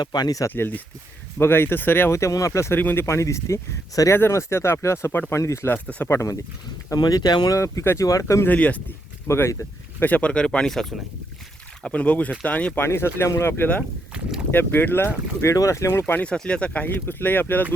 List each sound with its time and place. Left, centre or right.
0.0 s speech: left
0.5 s speech: left
2.1 s speech: left
2.7 s speech: left
4.1 s speech: left
6.9 s speech: left
7.5 s speech: left
8.4 s speech: left
9.2 s speech: left
10.0 s speech: left; by 10.9 s centre
11.8 s speech: centre
12.8 s speech: left
15.5 s speech: left
16.2 s speech: centre